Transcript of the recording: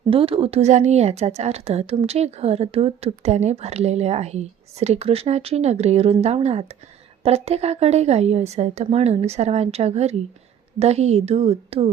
दूध उतू जाणे याचाच अर्थ तुमचे घर दूध दुभत्याने भरलेले आहे. श्रीकृष्णाची नगरी वृंदावनात प्रत्येकाकडे गायी असत, म्हणून सर्वांच्या घरी दही, दूध, तूप.